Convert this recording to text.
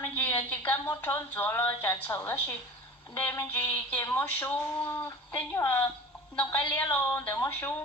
Me ntsis tsis kam muab rhaub ntxuav los tsam txhaum tab sis de me ntsis ces muab sub tej nyuag ntoo qaib liab los ntawd muab sub.